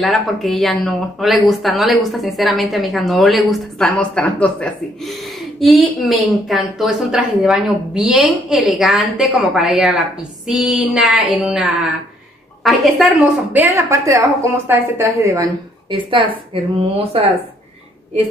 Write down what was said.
Lara porque ella no le gusta, no le gusta sinceramente a mi hija, no le gusta estar mostrándose así. Y me encantó, es un traje de baño bien elegante, como para ir a la piscina, en una... Ay, está hermoso. Vean la parte de abajo cómo está este traje de baño. Estas hermosas.